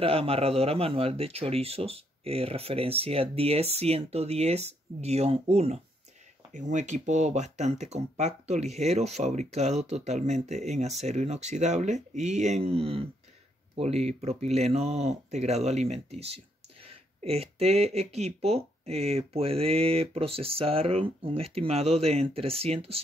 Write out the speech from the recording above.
Amarradora manual de chorizos, referencia 10110-1. Es un equipo bastante compacto, ligero, fabricado totalmente en acero inoxidable y en polipropileno de grado alimenticio. Este equipo puede procesar un estimado de entre 150